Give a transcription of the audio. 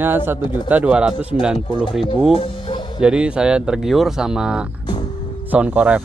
1.290.000. Jadi saya tergiur sama Soundcore.